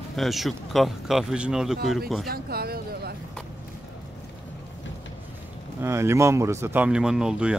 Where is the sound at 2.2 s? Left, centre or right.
Right.